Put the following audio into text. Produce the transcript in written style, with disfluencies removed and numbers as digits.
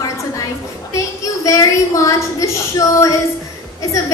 Hearts on Ice. Thank you very much. This show is a